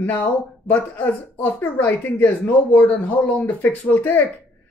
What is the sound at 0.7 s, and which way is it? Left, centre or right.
Speech, left.